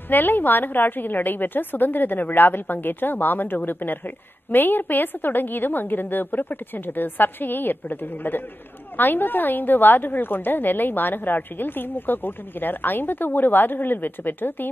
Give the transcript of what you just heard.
நெல்லை மாநகராட்சியில் நடைபெற்ற சுதந்திர தின விழாவில் பங்கேற்ற மாமன்ற உறுப்பினர்கள் மேயர் பேசத் தொடங்கியதும் அங்கிருந்து புறப்பட்டுச் சென்றது சர்ச்சையை ஏற்படுத்தியுள்ளது. 55 வார்டுகள் கொண்ட நெல்லை மாநகராட்சியில் திமுக கூட்டணியினர் 51 வார்டுகளில் வெற்றி பெற்று.